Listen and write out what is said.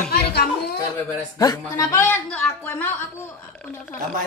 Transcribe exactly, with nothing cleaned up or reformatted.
Apa di kamu? Beres di rumah. Kenapa lihat nggak aku? Emang aku punya urusan.